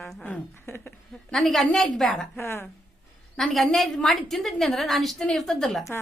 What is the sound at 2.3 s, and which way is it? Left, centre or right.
Speech, left.